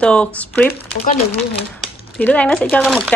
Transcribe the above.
Script. Ủa, có được luôn hả? Thì Đức Anh nó sẽ cho con một.